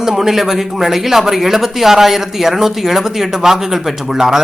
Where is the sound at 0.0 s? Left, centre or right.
Centre.